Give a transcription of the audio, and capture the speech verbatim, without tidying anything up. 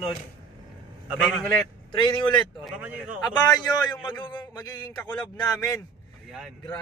Abangan. Training ulit. Training ulit. Oh. Abangan nyo yung Abangan nyo yung magiging, magiging kakulab namin. Ayan.